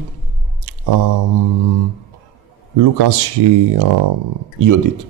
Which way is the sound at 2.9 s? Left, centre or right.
Right.